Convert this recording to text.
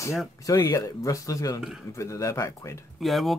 Yeah. It's only get the Rustlers going, they're about a quid. Yeah, we'll.